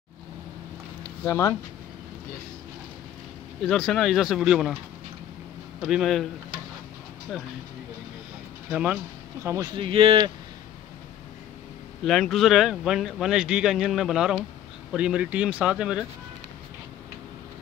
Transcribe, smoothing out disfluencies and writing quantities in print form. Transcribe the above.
रहमान, इधर से ना, इधर से वीडियो बना। अभी मैं रहमान खामोश। ये लैंड क्रूज़र है, 1HD का इंजन मैं बना रहा हूँ और ये मेरी टीम साथ है मेरे।